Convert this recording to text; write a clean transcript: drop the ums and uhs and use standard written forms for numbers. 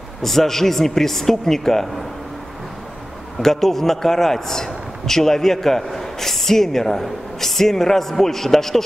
За жизнь преступника готов накарать человека в семеро, в 7 раз больше. Да что.